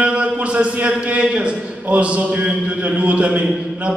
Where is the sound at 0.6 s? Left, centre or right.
Right.